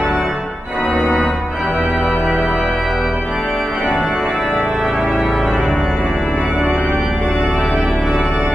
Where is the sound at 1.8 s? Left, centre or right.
Right.